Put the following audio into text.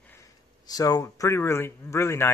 So pretty really, really nice.